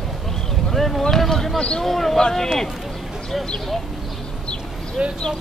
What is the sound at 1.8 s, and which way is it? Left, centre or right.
Speech, centre.